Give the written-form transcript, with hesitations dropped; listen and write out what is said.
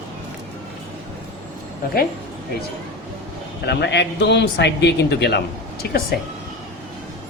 ওকে, এই যে তাহলে আমরা একদম সাইড দিয়ে কিন্তু গেলাম, ঠিক আছে।